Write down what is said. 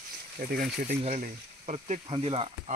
या ठिकाणी सेटिंग झालेलं आहे. प्रत्येक फांदीला.